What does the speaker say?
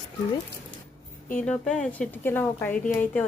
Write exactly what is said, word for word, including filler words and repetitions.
వస్తుంది. ఈలోపే చిటికలో ఒక ఐడియా అయితే.